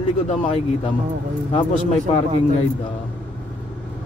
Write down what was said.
Likod ang makikita mo. Okay. Meron Tapos may na siyang pattern. parking guide. Oh.